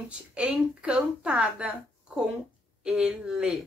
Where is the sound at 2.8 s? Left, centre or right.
Centre.